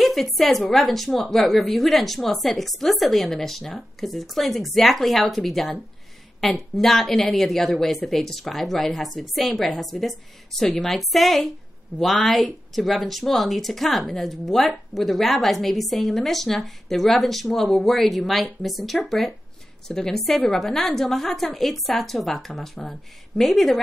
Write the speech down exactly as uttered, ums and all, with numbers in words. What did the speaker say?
If it says what Rav and Shmuel, Rav Yehuda and Shmuel said explicitly in the Mishnah, because it explains exactly how it can be done, and not in any of the other ways that they described, right? It has to be the same bread, it has to be this. So you might say, why did Rav and Shmuel need to come? And what were the rabbis maybe saying in the Mishnah that Rav and Shmuel were worried you might misinterpret? So they're going to say, Rabbanan dilmahatam eitza tova kamashmalan. Maybe the